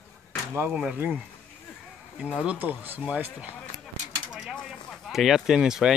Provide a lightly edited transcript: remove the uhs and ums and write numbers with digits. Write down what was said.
El mago Merlín y Naruto, su maestro. Que ya tiene sueño.